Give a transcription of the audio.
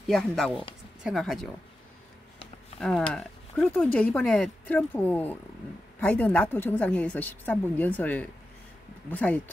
한다고 생각하죠. 그리고 또 이제 이번에 트럼프 바이든 나토 정상회의에서 13분 연설 무사히.